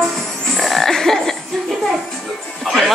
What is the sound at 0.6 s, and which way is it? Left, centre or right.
Frog, centre.